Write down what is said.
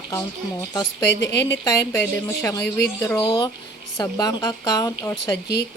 Account mo. Tapos pwede anytime, pwede mo siyang i-withdraw sa bank account or sa GCash.